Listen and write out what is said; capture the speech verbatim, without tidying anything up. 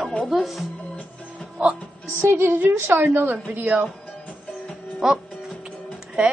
Hold this? Oh, say, did you start another video? Well, hey.